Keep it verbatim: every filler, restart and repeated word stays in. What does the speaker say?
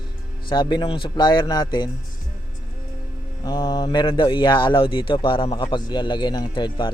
Sabi nung supplier natin, uh, meron daw i-allow dito para makapaglalagay ng third party.